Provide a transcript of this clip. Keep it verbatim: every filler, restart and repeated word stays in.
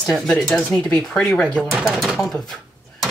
But it does need to be pretty regular. I've got a clump of